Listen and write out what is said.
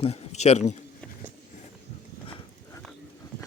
В червні.